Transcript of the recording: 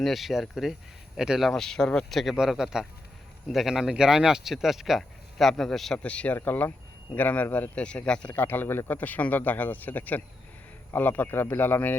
নিয়ে শেয়ার করি, এটা হলো আমার সর্বোচ্চ থেকে বড় কথা। দেখেন আমি গ্রামে আসছি তো আজকে, তা আপনাদের সাথে শেয়ার করলাম। গ্রামের বাড়িতে এসে গাছের কাঁঠালগুলি কত সুন্দর দেখা যাচ্ছে, দেখছেন। আল্লাহ পাক রাব্বিল আলামিন।